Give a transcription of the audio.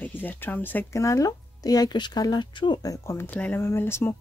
ለጊዜያችሁ አመሰግናለሁ። ጥያቄዎች ካላችሁ comment ላይ ለመመለስ።